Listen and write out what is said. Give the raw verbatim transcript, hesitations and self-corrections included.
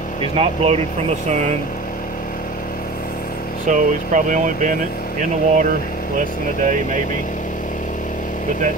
He's not bloated from the sun. So he's probably only been in the water less than a day maybe. But that